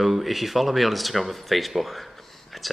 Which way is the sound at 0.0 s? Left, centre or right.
Centre.